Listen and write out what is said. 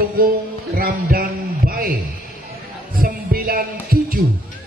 Dukung Ramdan Bae 97.